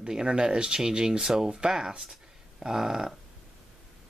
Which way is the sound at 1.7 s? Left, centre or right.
Centre.